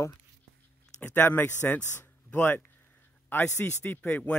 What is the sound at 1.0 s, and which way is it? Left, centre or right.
A man's voice, left.